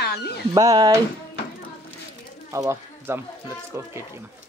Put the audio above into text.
By. अब जाऊँ, let's go KTM.